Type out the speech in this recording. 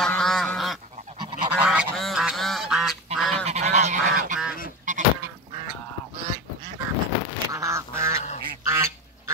(no speech)